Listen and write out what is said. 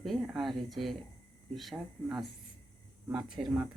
আর এই যে পুঁই শাক, মাছের মাথা।